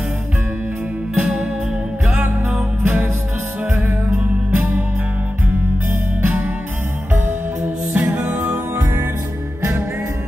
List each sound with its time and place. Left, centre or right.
1.1 s music: right
7.9 s music: centre